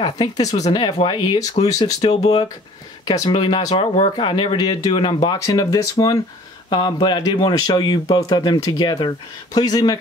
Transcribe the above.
I think this was an FYE exclusive steelbook. Got some really nice artwork. I never did do an unboxing of this one, but I did want to show you both of them together. Please leave me a